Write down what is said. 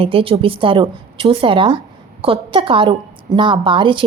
అయితే చూపిస్తారు. చూసారా, కొత్త కారు నా భార్య.